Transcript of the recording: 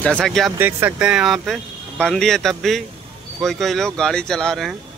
जैसा कि आप देख सकते हैं यहाँ पे बंदी है तब भी कोई कोई लोग गाड़ी चला रहे हैं।